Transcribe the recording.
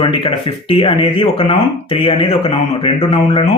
ఇక్కడ 50 అనేది ఒక నౌన్, 3 అనేది ఒక నౌన్. రెండు నౌన్లను